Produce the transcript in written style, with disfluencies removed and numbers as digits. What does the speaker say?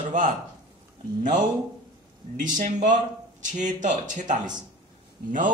શરૂઆત 9 ડિસેમ્બર 46, 9.